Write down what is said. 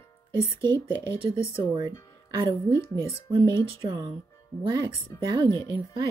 Escaped the edge of the sword, out of weakness were made strong, waxed valiant in fight.